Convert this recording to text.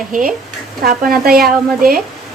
आहे. तर आपण आता यामध्ये